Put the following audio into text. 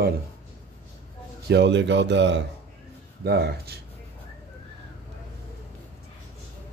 Que é o legal da arte.